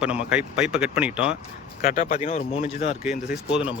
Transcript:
இப்போ நம்ம பைப்பை கட் பண்ணிக்கிட்டோம். கரெக்டாக பார்த்தீங்கன்னா ஒரு 3 இன்ச்சு தான் இருக்குது. இந்த சைஸ் போதும் நமக்கு.